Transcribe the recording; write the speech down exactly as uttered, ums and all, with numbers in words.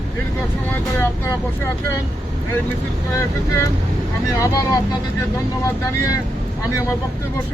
দীর্ঘ সময় ধরে আপনারা বসে আছেন, এই মিছিল করে এসেছেন। আমি আবারও আপনাদেরকে ধন্যবাদ জানিয়ে আমি আমার বক্তব্য।